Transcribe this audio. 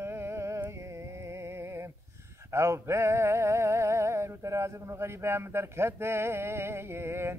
Ew ber û terazî bin û xerîbe min derketin.